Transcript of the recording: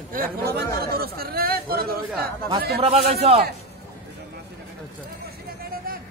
মাছ তোমরা বাজাইছ।